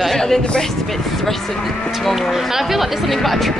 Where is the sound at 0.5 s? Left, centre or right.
Centre.